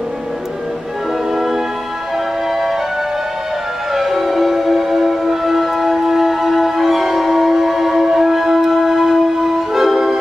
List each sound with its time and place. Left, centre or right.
3.9 s music: centre